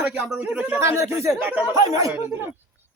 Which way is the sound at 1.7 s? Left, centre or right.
Right.